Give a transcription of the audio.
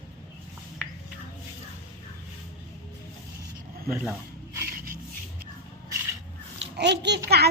બસ લાવો. એક.